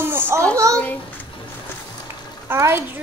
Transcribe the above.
Also, I drew.